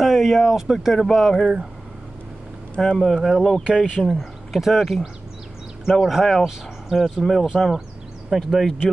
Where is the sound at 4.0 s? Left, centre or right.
Centre.